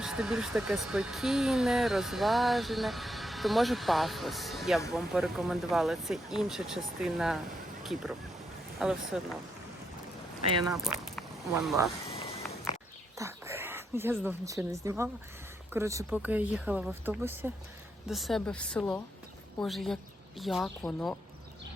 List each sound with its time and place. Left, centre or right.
0.0 s speech: centre
8.8 s speech: centre
10.7 s speech: centre
12.0 s a sound: left
13.1 s a sound: centre
14.3 s speech: centre